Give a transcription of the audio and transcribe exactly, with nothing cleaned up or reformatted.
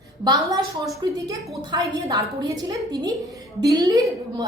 বাংলার সংস্কৃতিকে কোথায় নিয়ে দাঁড় করিয়েছিলেন তিনি। দিল্লির।